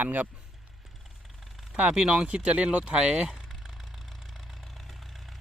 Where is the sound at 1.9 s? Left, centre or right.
Right.